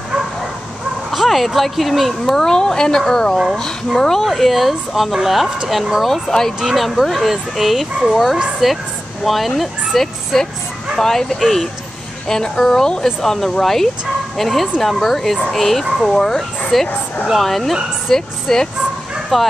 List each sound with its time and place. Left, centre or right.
1.1 s speech: centre
2.3 s speech: centre
4.2 s speech: centre
19.3 s speech: centre